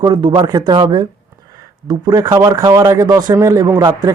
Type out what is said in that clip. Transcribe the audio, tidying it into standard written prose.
করে দুবার খেতে হবে। দুপুরে খাবার খাওয়ার আগে 10 ml এবং রাত্রে।